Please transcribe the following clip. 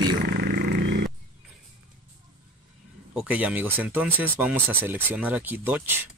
Ok amigos, entonces vamos a seleccionar aquí Doge.